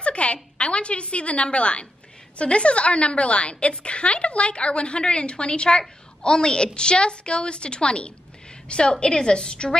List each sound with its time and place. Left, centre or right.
0.0 s a woman's voice: left